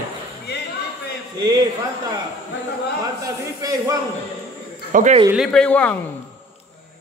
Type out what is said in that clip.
Bien, Lipe. Sí, falta. Falta Lipe y Juan. Ok, Lipe y Juan.